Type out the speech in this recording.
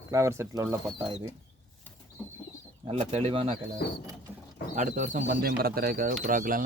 Dilawar settle உள்ள பட்டா இது. நல்ல தெளிவான கலர். அடுத்த வருஷம் பந்தயம் பறத்துறதுக்காக புறாக்கெல்லாம்.